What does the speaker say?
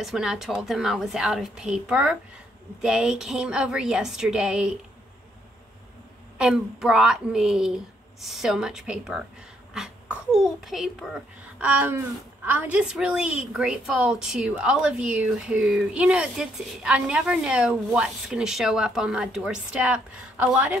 When I told them I was out of paper, they came over yesterday and brought me so much paper. Cool paper. I'm just really grateful to all of you who, you know, I never know what's going to show up on my doorstep. A lot of